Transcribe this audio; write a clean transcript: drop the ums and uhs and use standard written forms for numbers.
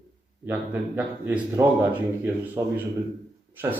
Jak jest droga dzięki Jezusowi, żeby przestać.